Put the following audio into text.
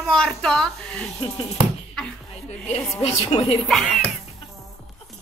Morto. Ai tuoi BS piace morire.